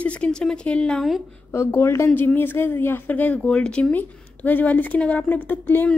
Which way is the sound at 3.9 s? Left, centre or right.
Left.